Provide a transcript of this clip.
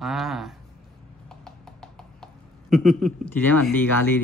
ဒီထဲမှာလေကားလေး။